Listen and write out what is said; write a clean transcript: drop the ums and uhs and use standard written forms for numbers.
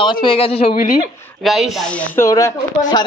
আওয়াজ পেয়ে গেছে সৌমিলি। গাইস, তো ওরা।